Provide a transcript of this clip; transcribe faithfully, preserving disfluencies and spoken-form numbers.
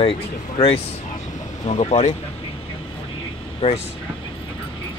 Great. Grace, you wanna go potty? Grace.